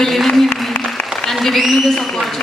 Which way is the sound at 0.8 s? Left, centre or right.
Left.